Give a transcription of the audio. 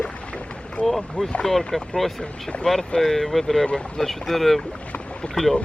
О, густерка, просим, четвертий вид риби за 4 покльовки.